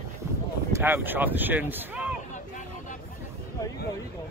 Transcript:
Ouch, off the shins.